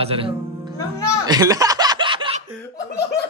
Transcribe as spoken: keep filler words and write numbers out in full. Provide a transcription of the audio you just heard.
No, no.